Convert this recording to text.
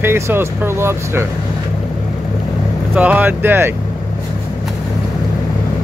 Pesos per lobster. It's a hard day.